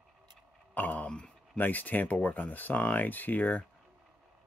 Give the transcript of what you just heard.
Nice tamper work on the sides here.